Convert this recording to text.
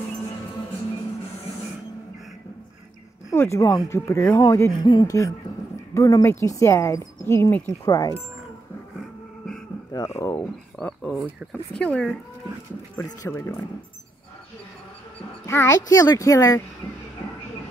What's wrong, Jupiter? Oh, did Bruno make you sad? He didn't make you cry. Uh-oh. Uh-oh. Here comes Killer. What is Killer doing? Hi, Killer Killer.